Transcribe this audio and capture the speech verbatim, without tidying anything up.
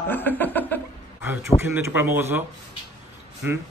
아유, 좋겠네, 족발 먹어서. 응?